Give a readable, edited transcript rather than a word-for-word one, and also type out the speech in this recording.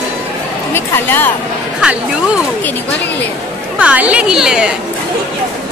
তুমি খালা? খালো। কেনেকুৱা লাগিলে? ভাল লাগিলে।